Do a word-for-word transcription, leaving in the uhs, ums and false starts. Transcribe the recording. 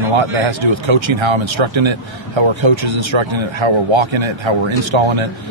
A lot that has to do with coaching, how I'm instructing it, how our coach is instructing it, how we're walking it, how we're installing it.